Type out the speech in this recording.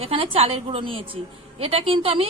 এখানে চালের গুঁড়ো নিয়েছি। এটা কিন্তু আমি